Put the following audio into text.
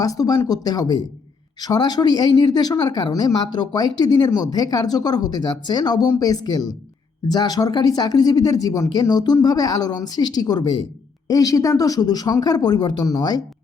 বাস্তবায়ন করতে হবে। সরাসরি এই নির্দেশনার কারণে মাত্র কয়েকটি দিনের মধ্যে কার্যকর হতে যাচ্ছে নবম পে স্কেল, যা সরকারি চাকরিজীবীদের জীবনকে নতুনভাবে আলোড়ন সৃষ্টি করবে। এই সিদ্ধান্ত শুধু সংখ্যার পরিবর্তন নয়।